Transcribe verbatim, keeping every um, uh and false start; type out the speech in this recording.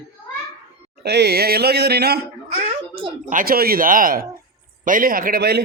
ಏಯ್, ಎಲ್ಲೋಗಿದ್ದೆ ನೀನು? ಆಚೆ ಹೋಗಿದ್ದಾ? ಬೈಲಿ, ಆ ಕಡೆ ಬೈಲಿ.